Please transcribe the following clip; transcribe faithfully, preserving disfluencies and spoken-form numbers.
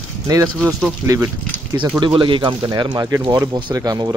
नहीं रख सकते दोस्तों, लीव it. किसी ने थोड़ी बोला कि ये काम करना है यार, मार्केट में और भी बहुत सारे काम है वो।